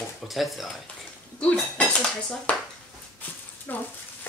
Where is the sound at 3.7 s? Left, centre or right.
Left.